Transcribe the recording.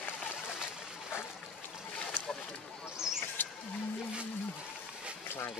ខ្លាច។